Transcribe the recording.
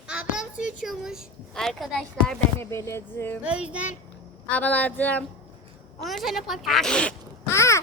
Ablam su içiyormuş. Arkadaşlar, ben ebeledim. O yüzden Abaladım. Onur sana PUBG. Aa!